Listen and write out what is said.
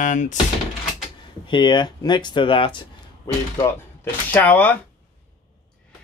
And here next to that we've got the shower.